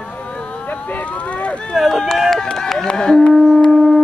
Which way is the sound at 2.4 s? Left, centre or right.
Centre.